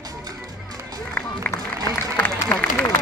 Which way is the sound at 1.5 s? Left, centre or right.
Left.